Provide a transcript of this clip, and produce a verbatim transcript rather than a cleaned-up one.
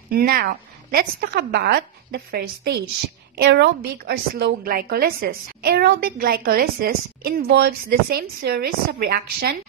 Now, let's talk about the first stage, aerobic or slow glycolysis. Aerobic glycolysis involves the same series of reaction.